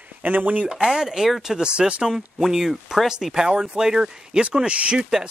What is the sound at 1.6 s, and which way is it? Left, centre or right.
Speech, right.